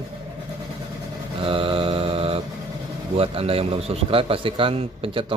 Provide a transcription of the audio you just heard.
Buat Anda yang belum subscribe, pastikan pencet